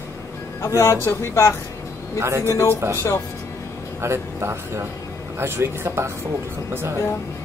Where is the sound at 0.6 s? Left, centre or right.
Left.